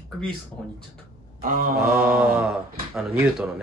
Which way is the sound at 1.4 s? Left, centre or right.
Right.